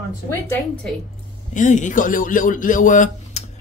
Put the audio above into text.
We're dainty. Yeah, you got a little.